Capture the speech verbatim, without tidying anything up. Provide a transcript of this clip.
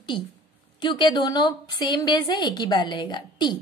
T, क्योंकि दोनों same base है, एक ही बार लगेगा टी।